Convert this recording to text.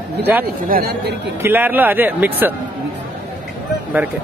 జాతి కిలార్లో అదే మిక్స్ బెరకే.